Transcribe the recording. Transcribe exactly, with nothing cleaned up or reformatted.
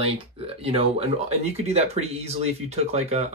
Length, you know, and, and you could do that pretty easily if you took like a,